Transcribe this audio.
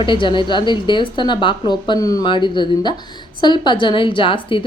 ಜನ ಇದ್ರು. ಅಂದರೆ ಇಲ್ಲಿ ದೇವಸ್ಥಾನ ಬಾಗಿಲು ಓಪನ್ ಮಾಡಿದ್ರಿಂದ ಸ್ವಲ್ಪ ಜನ ಇಲ್ಲಿ ಜಾಸ್ತಿ ಇದ್ರು.